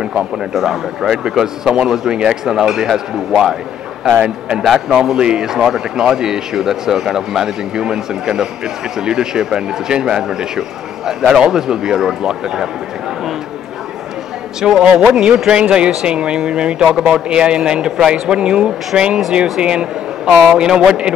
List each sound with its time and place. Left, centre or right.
0.0 s a man's voice: centre
4.1 s a man's voice: right
4.6 s a man's voice: centre
14.6 s a man's voice: centre